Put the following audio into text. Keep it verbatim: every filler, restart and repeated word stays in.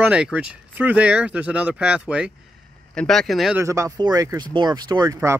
Front acreage. Through there, there's another pathway. And back in there, there's about four acres more of storage property.